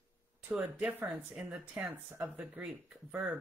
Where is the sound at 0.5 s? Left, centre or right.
Centre.